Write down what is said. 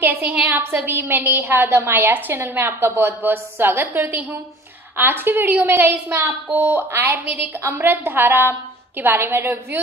कैसे हैं आप सभी। मैं नेहा the Maya's channel में आपका बहुत बहुत स्वागत करती हूं। आज की वीडियो में गाइस मैं आपको आयुर्वेदिक अमृत धारा के बारे में रिव्यू।